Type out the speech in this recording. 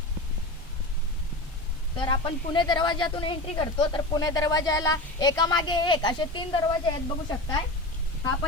तर आपण पुणे दरवाजातून एंट्री करतो. तर पुणे दरवाजाला एकामागे एक असे तीन दरवाजे आहेत, बघू शकताय. हा.